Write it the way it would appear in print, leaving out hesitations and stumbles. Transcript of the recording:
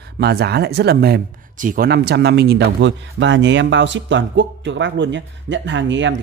Mà giá lại rất là mềm, chỉ có 550.000 đồng thôi. Và nhà em bao ship toàn quốc cho các bác luôn nhé. Nhận hàng nhà em thì.